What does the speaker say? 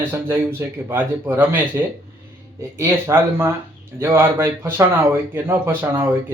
સમજાયું છે કે ભાજપ રમે છે. એ સાલમાં જવાહરભાઈ ફસાણા હોય કે ન ફસાણા હોય કે.